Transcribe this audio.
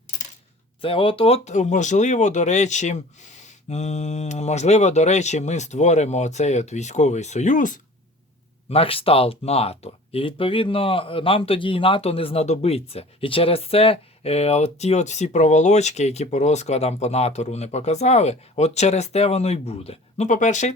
Це от, можливо, до речі, ми створимо цей от військовий союз на кшталт НАТО. І, відповідно, нам тоді і НАТО не знадобиться. І через це от ті от всі проволочки, які по розкладам по НАТО руни показали, от через те воно й буде. Ну, по-перше, і